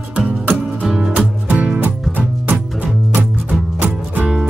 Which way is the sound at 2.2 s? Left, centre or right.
Right.